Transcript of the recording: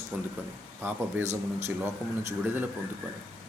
పొందుకొని, పాప బీజము నుంచి, లోకము నుంచి విడుదల పొందుకొని.